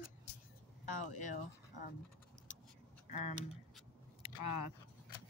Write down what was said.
Oh, ew.